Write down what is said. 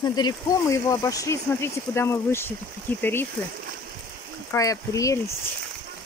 Далеко мы его обошли. Смотрите, куда мы вышли. Тут какие-то рифы. Какая прелесть.